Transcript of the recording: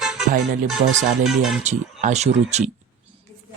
Finally बस आलेली आमची आशुरुची.